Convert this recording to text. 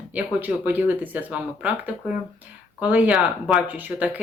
Я хочу поділитися з вами практикою. Коли я бачу, що таке